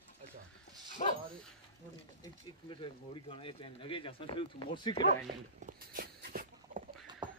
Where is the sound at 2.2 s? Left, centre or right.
Centre.